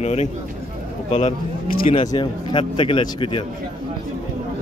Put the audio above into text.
Ko'ring. Buqalar kichkinasi ham kattakilar chiqib ketyapti.